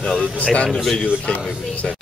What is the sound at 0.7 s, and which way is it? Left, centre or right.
Speech, centre.